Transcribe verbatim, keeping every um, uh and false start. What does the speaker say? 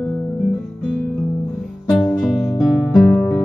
(no speech)